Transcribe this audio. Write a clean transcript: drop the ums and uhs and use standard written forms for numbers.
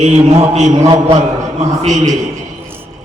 এই মহতি মুনাওয়ার মাহফিলে।